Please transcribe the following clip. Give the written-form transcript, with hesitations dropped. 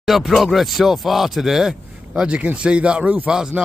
No progress so far today. As you can see, that roof has now.